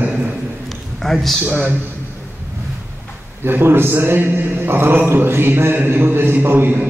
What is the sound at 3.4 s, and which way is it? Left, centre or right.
A man's voice, right.